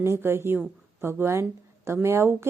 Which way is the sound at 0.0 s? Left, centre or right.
Right.